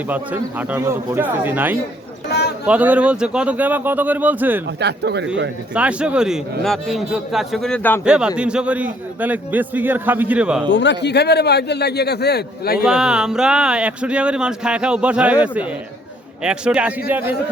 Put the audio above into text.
পাচ্ছেন, হাঁটার মতো পরিস্থিতি নাই। কত করে বলছে? কত কে বা কত করে বলছেন? 400 করে। না, 300 400 করে দাম। এ বা 300 করে, তাহলে বেশ কি আর খাবি কি রে বা? তোমরা কি খাবে রে ভাই? লাগিয়ে গেছে। ও বা, আমরা 100 টাকা করে মানুষ খায় খায় অভ্যাস হয়ে গেছে। 180 টাকা বেশি।